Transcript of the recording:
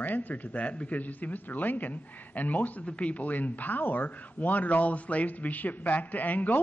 Answer to that, because you see, Mr. Lincoln and most of the people in power wanted all the slaves to be shipped back to Angola.